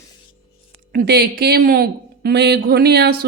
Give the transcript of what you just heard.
देके मेघोनिया.